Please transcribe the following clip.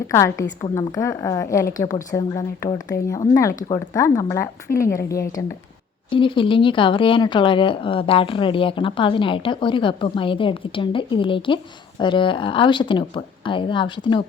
1/4 teaspoon നമുക്ക് ഏലക്ക പൊടിച്ചതും കൂടെ ഒന്ന് ഇട്ട് കൊടുത്തു കഴിഞ്ഞാൽ ഒന്ന് ഇളക്കി കൊടുത്താൽ നമ്മളെ ഫില്ലിങ് റെഡി ആയിട്ടുണ്ട്. ഇനി ഫില്ലിങ് കവർ ചെയ്യാനായിട്ടുള്ളൊരു ബാറ്റർ റെഡിയാക്കണം. അപ്പോൾ അതിനായിട്ട് 1 കപ്പ് മൈദ എടുത്തിട്ടുണ്ട്. ഇതിലേക്ക് ഒരു ആവശ്യത്തിന് ഉപ്പ്, അതായത് ആവശ്യത്തിന്.